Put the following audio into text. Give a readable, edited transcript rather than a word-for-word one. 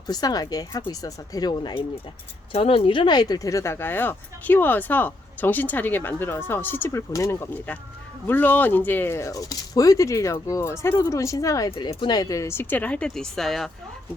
불쌍하게 하고 있어서 데려온 아이입니다. 저는 이런 아이들 데려다가요, 키워서 정신 차리게 만들어서 시집을 보내는 겁니다. 물론 이제 보여드리려고 새로 들어온 신상 아이들, 예쁜 아이들 식재를 할 때도 있어요.